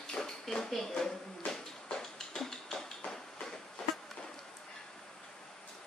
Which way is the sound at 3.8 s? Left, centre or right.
Centre.